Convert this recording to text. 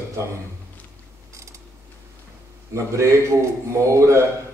Tamo. Na bregu mora.